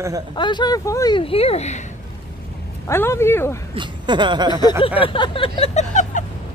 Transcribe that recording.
I was trying to follow you here. I love you.